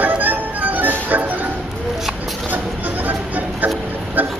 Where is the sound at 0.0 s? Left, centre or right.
Right.